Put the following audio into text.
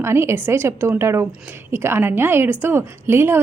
అని ఎస్ఐ చెప్తూ ఉంటాడు. ఇక అనన్య ఏడుస్తూ లీలావతి.